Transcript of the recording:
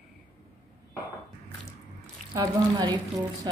अब हमारी फ्रूट।